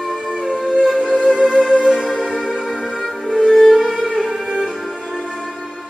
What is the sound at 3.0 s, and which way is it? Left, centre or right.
Music, centre.